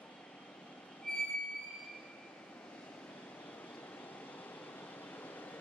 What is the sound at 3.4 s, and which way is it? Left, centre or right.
Vehicle, left.